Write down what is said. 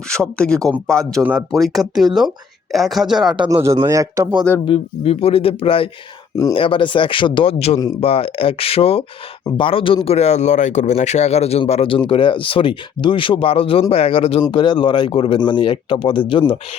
সব থেকে কম 5 জন, আর পরীক্ষার্থী হইল 1058 জন, মানে একটা পদের বিপরীতে প্রায় এভারেজ 110 জন বা 112 জন করে লড়াই করবেন, 111 জন 12 জন করে, সরি 212 জন বা 11 জন করে লড়াই করবেন, মানে একটা পদের জন্য।